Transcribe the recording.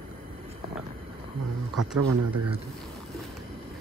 खतरा बनाएर गाडी।